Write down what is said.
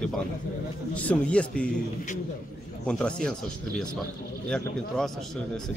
Pe bandă. Și să ies pe contrasens sau ce trebuie să fac. Ia că pentru asta și să.